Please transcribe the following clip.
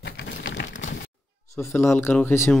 سو فی الحال کَروکھ أسۍ یِم۔